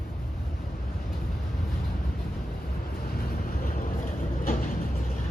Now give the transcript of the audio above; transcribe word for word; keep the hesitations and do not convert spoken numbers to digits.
(no speech)